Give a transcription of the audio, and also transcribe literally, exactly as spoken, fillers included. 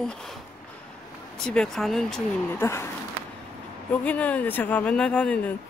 집에 가는 중입니다. 여기는 이제 제가 맨날 다니는.